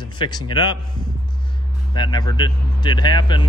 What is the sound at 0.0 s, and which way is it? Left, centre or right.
Speech, centre.